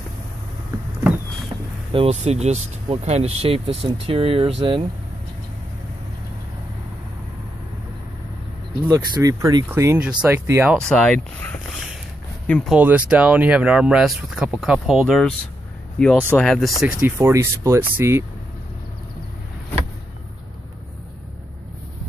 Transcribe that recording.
Then we'll see just what kind of shape this interior is in. Looks to be pretty clean, just like the outside. You can pull this down. You have an armrest with a couple cup holders. You also have the 60-40 split seat.